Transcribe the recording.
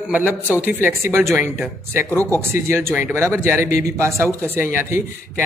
મતલબ સૌથી flexible joint સેક્રોકોક્સિજિયલ joint, બરાબર? જ્યારે baby pass out થશે અહીંયાથી.